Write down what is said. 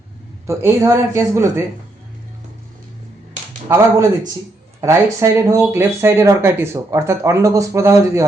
তো এই ধরনের কেসগুলোতে আবার বলে দিচ্ছি, রাইট সাইডেড হোক লেফট সাইডের অর্কাইটিস হোক, অর্থাৎ অন্ডকোষ প্রদাহ যদি হয়।